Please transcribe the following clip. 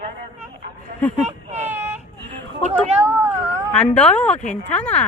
더러워. 안 더러워, 괜찮아.